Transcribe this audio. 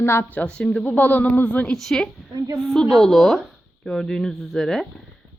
Ne yapacağız? Şimdi bu balonumuzun içi Önce mumu su dolu. Gördüğünüz üzere.